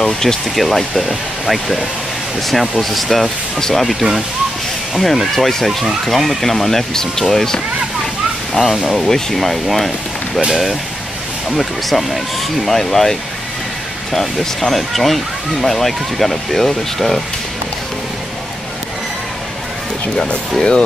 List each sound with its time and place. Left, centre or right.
0.0 s speech: centre
8.9 s speech: centre
20.5 s speech: centre